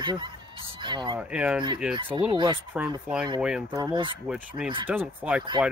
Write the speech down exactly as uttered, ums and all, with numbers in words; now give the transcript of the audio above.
Uh, and it's a little less prone to flying away in thermals, which means it doesn't fly quite